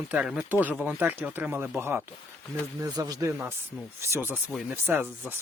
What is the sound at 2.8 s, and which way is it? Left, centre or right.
Speech, right.